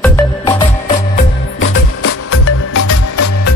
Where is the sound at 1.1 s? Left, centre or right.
Left.